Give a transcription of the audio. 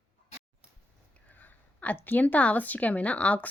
అత్యంత ఆవశ్యకమైన.